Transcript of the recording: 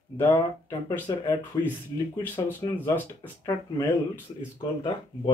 The temperature at which liquid substance just start melts is called the